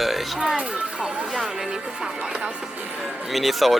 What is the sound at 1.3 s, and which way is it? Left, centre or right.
Music, centre.